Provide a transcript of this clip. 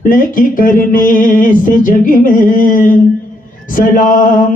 नेकी करने से जग में सलाम।